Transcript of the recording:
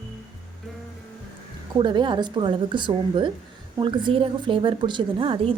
கூடவே அரை ஸ்பூன் அளவுக்கு சோம்பு. உங்களுக்கு சீரகம் ஃப்ளேவர் பிடிச்சதுன்னா அதையும்.